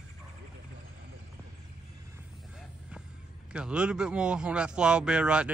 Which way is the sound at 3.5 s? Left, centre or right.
Centre.